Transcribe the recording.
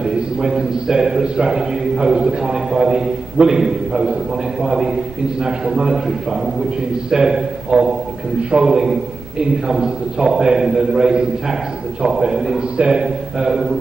And went instead for a strategy imposed upon it willingly imposed upon it by the International Monetary Fund, which instead of controlling incomes at the top end and raising tax at the top end, instead